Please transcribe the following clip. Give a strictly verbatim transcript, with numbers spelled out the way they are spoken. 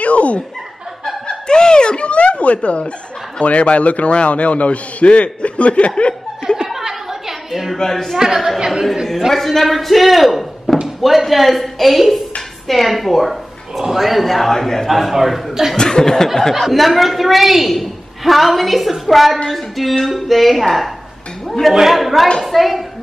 You. Damn, you live with us. When everybody looking around, they don't know shit. Look at it. Grandma had to look at me. Everybody's You had to look at me. Question number two. What does A C E stand for? Oh, I got That's hard. Number three. How many subscribers do they have? You have the right same.